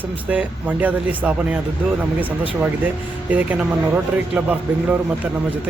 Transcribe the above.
ಸಂಸ್ಥೆ ಮಂಡ್ಯದಲ್ಲಿ ಸ್ಥಾಪನೆಯಾದದ್ದು ನಮಗೆ ಸಂತೋಷವಾಗಿದೆ. ಇದಕ್ಕೆ ನಮ್ಮ Rotary club of Bengaluru ಮತ್ತು ನಮ್ಮ ಜೊತೆ.